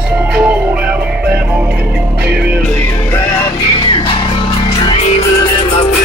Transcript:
Old Alabama with your baby laying right here, dreaming in my bed.